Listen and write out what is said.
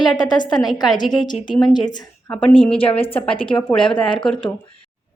लाटत असताना एक काळजी घ्यायची ती म्हणजेच आपण नेहमी ज्यावेळेस चपाती किंवा पोळ्या तयार करतो.